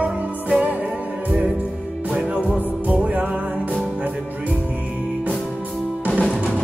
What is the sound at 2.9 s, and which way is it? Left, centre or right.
Music, right.